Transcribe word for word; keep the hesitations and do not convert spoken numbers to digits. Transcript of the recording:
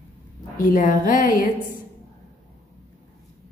إلى غاية.